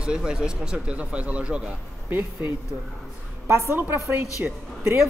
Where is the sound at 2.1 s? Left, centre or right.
Right.